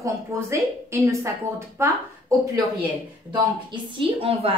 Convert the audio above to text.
Composé, il ne s'accorde pas au pluriel. Donc ici, on va